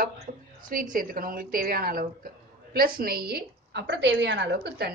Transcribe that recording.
Cup sweet சேர்த்துக்கணும் உங்களுக்கு தேவையான அளவுக்கு, ப்ளஸ் நெய், அப்புறம் தேவையான அளவுக்கு தண்ணி.